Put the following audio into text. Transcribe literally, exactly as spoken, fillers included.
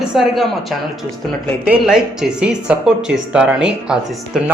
మొదటిసారిగా మా ఛానల్ చూస్తున్నట్లయితే లైక్ చేసి సపోర్ట్ చేస్తారని ఆశిస్తున్నాం.